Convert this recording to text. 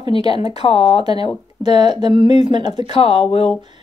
When you get in the car, then the movement of the car will